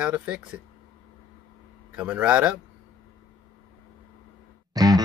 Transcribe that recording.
How to fix it. Coming right up.